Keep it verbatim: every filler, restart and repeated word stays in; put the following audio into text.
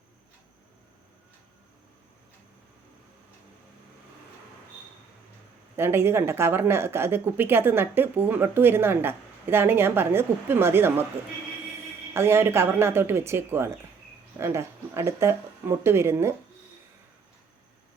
വേണ്ട, ഇത് കണ്ട കവറിന് അത് കുപ്പിക്കകത്ത് നട്ട് പൂ മൊട്ട് വരുന്ന കണ്ട. ഇതാണ് ഞാൻ പറഞ്ഞത്, കുപ്പി മതി നമുക്ക്. അത് ഞാൻ ഒരു കവറിനകത്തോട്ട് വെച്ചേക്കുവാണ്. കണ്ട, അടുത്ത മുട്ട് വരുന്നു.